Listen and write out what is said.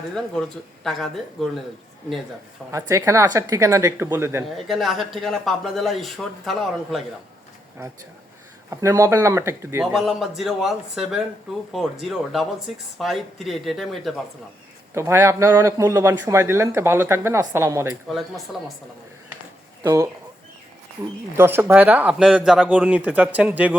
দিবেন, গরু টাকা দিয়ে গরু নিয়ে যাবে, সমস্যা। আচ্ছা, এখানে আসার ঠিকানাটা একটু বলে দেন। এখানে আসার ঠিকানা পাবনা জেলা, ঈশ্বরদী থানা, অরণখোলা গ্রাম। আচ্ছা, আপনার মোবাইল নাম্বারটা একটু দিয়ে দিন। Mobile number 01724066538, এটাই এটা পার্সোনাল। তো ভাই, আপনার অনেক মূল্যবান সময় দিলেন, তো ভালো থাকবেন, আসসালামু আলাইকুম। ওয়ালাইকুম আসসালাম, আসসালামু আলাইকুম। তো দর্শক ভাইরা, আপনারা যারা গরু নিতে চাচ্ছেন, যে